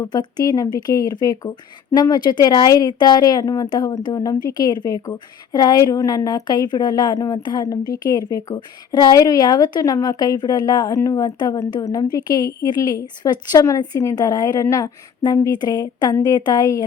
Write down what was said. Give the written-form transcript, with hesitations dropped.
ಭಕ್ತಿ ನಂಬಿಕೆ ಇರಬೇಕು. ನಮ್ಮ ಜೊತೆ ರಾಯರಿದ್ದಾರೆ ಅನ್ನುವಂತಹ ಒಂದು ನಂಬಿಕೆ ಇರಬೇಕು. ರಾಯರು ನನ್ನ ಕೈ ಬಿಡೋಲ್ಲ ಅನ್ನುವಂತಹ ನಂಬಿಕೆ ಇರಬೇಕು. ರಾಯರು ಯಾವತ್ತೂ ನಮ್ಮ ಕೈ ಬಿಡೋಲ್ಲ ಅನ್ನುವಂಥ ಒಂದು ನಂಬಿಕೆ ಇರಲಿ. ಸ್ವಚ್ಛ ಮನಸ್ಸಿನಿಂದ ರಾಯರನ್ನು ನಂಬಿದರೆ ತಂದೆ ತಾಯಿ.